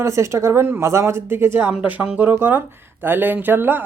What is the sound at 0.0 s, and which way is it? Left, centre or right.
Speech, right.